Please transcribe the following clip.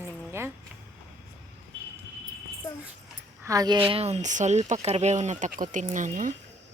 ನಿಮಗೆ. ಹಾಗೆ ಒಂದು ಸ್ವಲ್ಪ ಕರಿಬೇವನ್ನು ತಕ್ಕೋತೀನಿ ನಾನು.